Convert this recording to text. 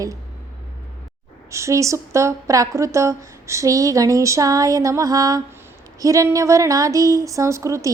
श्रीसूक्त प्राकृत. श्री गणेशाय नमः. हिरण्यवर्णादि संस्कृती.